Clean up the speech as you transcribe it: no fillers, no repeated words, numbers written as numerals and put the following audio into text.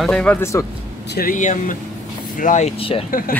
Jag tänker på att det står crème fraîche.